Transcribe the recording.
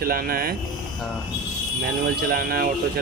चलाना है, हाँ, मैनुअल चलाना है, ऑटो।